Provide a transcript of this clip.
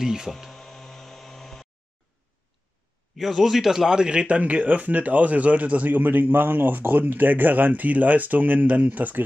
Liefert. Ja, so sieht das Ladegerät dann geöffnet aus. Ihr solltet das nicht unbedingt machen aufgrund der Garantieleistungen, dann das Gerät.